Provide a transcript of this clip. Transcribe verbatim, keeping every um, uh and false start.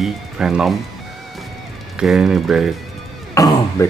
Venom. Oke, ini back back.